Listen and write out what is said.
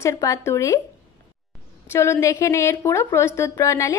পাতুরি। চলুন দেখে নেই এর পুরো প্রস্তুত প্রণালী।